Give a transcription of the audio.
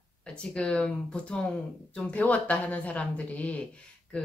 지금 보통 좀 배웠다 하는 사람들이 그